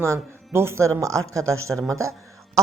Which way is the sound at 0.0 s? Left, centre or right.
Right.